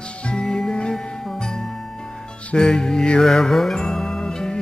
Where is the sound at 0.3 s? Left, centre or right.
Centre.